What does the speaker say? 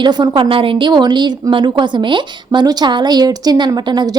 Phone కొన్నారండి, only మను కోసమే. మను చాలా ఏడ్చింది అనమాట, నాకు.